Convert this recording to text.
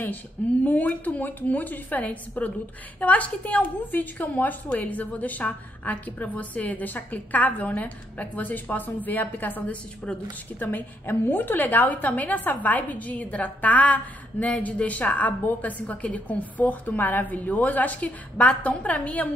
Gente, muito, muito, muito diferente esse produto. Eu acho que tem algum vídeo que eu mostro eles. Eu vou deixar aqui pra você deixar clicável, né? Pra que vocês possam ver a aplicação desses produtos, que também é muito legal. E também nessa vibe de hidratar, né? De deixar a boca assim com aquele conforto maravilhoso. Eu acho que batom pra mim é